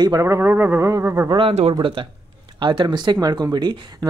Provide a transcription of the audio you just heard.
ಬಡ ಬಡ ಬಡ ಬಡ ಬಡ ಬಡ ಬಡ ಅಂತ ಓಡ್ಬಿಡುತ್ತೆ. ಆ ಥರ ಮಿಸ್ಟೇಕ್ ಮಾಡ್ಕೊಂಬಿಡಿ.